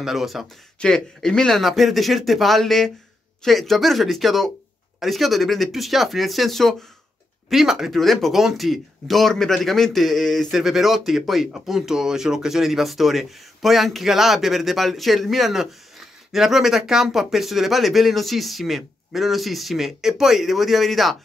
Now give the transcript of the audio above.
Scandalosa. Cioè, il Milan perde certe palle, cioè, davvero ci ha rischiato di prendere più schiaffi, nel senso, prima, nel primo tempo, Conti dorme praticamente e serve Perotti, che poi appunto c'è l'occasione di Pastore. Poi anche Calabria perde palle. Cioè, il Milan nella prima metà campo ha perso delle palle velenosissime, velenosissime. E poi, devo dire la verità,